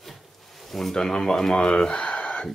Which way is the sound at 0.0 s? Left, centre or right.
Centre.